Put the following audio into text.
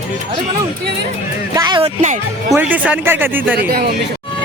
काय होत नाही, उलटी सण कर कधीतरी.